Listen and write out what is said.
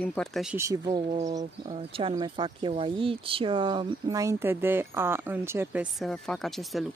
Împărtăși și vouă ce anume fac eu aici. Înainte de a începe să fac aceste lucruri.